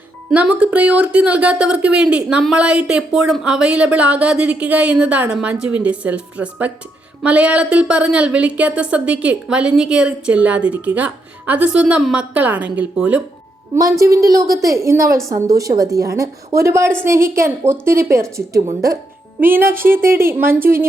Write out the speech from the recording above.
നമുക്ക് പ്രയോറിറ്റി നൽകാത്തവർക്ക് വേണ്ടി നമ്മളായിട്ട് എപ്പോഴും അവൈലബിൾ ആകാതിരിക്കുക എന്നതാണ് മഞ്ജുവിന്റെ സെൽഫ് റെസ്പെക്റ്റ്. മലയാളത്തിൽ പറഞ്ഞാൽ വിളിക്കാത്ത സദ്യയ്ക്ക് വലിഞ്ഞു കയറി ചെല്ലാതിരിക്കുക, അത് സ്വന്തം മക്കളാണെങ്കിൽ പോലും. മഞ്ജുവിന്റെ ലോകത്ത് ഇന്നവൾ സന്തോഷവതിയാണ്. ഒരുപാട് സ്നേഹിക്കാൻ ഒത്തിരി പേർ ചുറ്റുമുണ്ട്. മീനാക്ഷിയെ തേടി മഞ്ജു ഇനി.